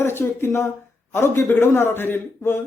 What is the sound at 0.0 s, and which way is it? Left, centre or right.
A man's voice, left.